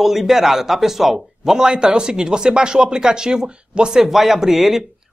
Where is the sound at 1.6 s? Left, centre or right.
Right; by 4.8 s centre.